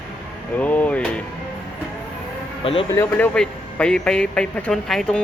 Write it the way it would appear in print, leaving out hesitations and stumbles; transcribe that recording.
โอ้ย ไปเร็วไปเร็วไปเร็วไปผจญภัยตรง